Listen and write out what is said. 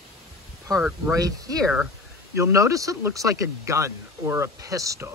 Part right here, you'll notice it looks like a gun or a pistol.